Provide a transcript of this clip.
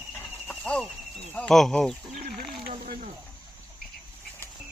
ହଉ ହଉ।